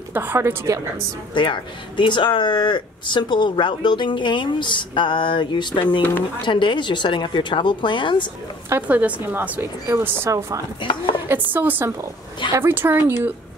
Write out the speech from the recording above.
The harder to get ones. They are. These are simple route building games. You're spending 10 days, you're setting up your travel plans. I played this game last week. It was so fun. It's so simple. Yeah. Every turn you